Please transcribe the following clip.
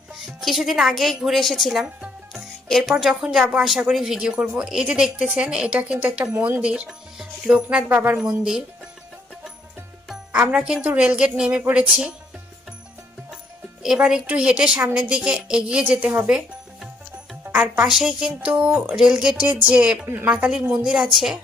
কিছুদিন আগেই ঘুরে এসেছিলাম, এরপর যখন যাব আশা করি ভিডিও করব। এই যে দেখতেছেন, এটা কিন্তু একটা মন্দির, লোকনাথ বাবার মন্দির। আমরা কিন্তু রেলগেট নেমে পড়েছি। এবার একটু হেঁটে সামনের দিকে এগিয়ে যেতে হবে। আর পাশেই কিন্তু রেলগেটে যে মা কালীর মন্দির আছে।